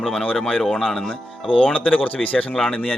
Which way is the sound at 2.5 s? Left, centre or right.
Centre.